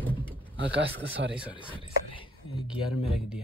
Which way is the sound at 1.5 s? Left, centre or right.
Centre.